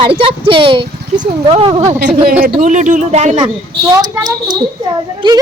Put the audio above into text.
গাড়ি চাপছে, কি সুন্দর। ঢুলু ঢুলু দেখ না, চোখ জানা। কি।